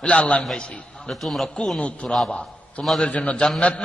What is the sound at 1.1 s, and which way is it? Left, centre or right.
Speech, centre.